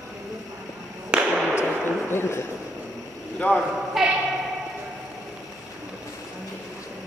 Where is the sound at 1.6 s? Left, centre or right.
Left.